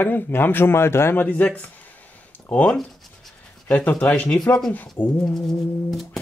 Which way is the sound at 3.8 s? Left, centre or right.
Left.